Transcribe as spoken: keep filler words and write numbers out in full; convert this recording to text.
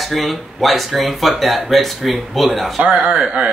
Screen, white screen, fuck that, red screen, bullet out. All right, all right, all right.